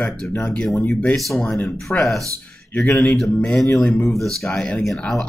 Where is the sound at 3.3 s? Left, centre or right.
Centre.